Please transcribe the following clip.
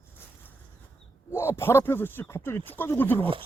와, 발 앞에서 씨 갑자기 쭉 가지고 들어가.